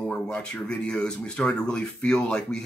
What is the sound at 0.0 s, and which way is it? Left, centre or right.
Speech, centre.